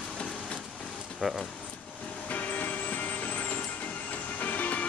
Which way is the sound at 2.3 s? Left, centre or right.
Left.